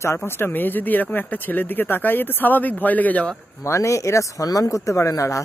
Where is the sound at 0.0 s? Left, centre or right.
Left.